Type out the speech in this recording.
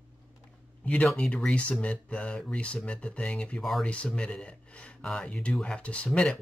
You don't need to resubmit the thing if you've already submitted it. You do have to submit it.